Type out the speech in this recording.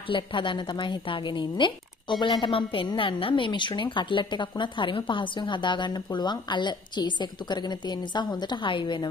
Cutlet හදන්න තමයි හිතාගෙන ඉන්නේ. ඔයගොල්ලන්ට මම පෙන්නන්නම් මේ මිශ්‍රණයෙන් කට්ලට් එකක් වුණත් හරිම පහසුවෙන් හදාගන්න පුළුවන්. අල චීස් එකතු කරගෙන තියෙන නිසා හොඳට හයි වෙනවා.